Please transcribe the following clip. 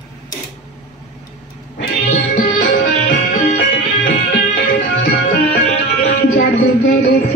जादूगर।